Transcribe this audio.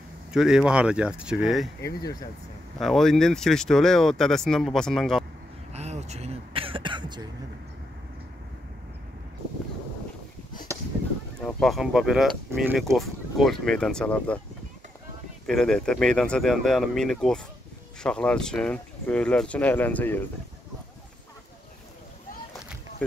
Gör evi harda gəlib tikib, ey. Evi göstərdisən. Hə, o indi tikiliş deyil, o dədəsindən babasından qalıb. Hə, o köhnə. Köhnədir. Baxın, bax belə mini golf meydançalarda. Belə deyək də, meydança deyəndə yəni mini golf uşaqlar üçün, böyüklər üçün əyləncə yeridir.